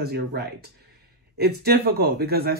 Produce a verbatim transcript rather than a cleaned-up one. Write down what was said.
You're right. It's difficult because I